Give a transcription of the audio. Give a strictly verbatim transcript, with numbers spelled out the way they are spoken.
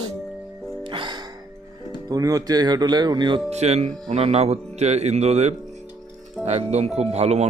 তো উনি হচ্ছে এই হোটেলের, উনি হচ্ছেন, ওনার নাম হচ্ছে ইন্দ্রদেব, একদম খুব ভালো মানুষ।